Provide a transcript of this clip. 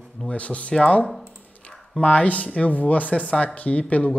no eSocial, mas eu vou acessar aqui pelo